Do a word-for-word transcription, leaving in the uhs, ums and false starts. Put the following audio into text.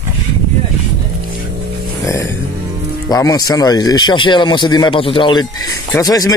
É. Vai amansando aí. Eu achei ela mansa demais pra tu tirar o leite. Ela só esse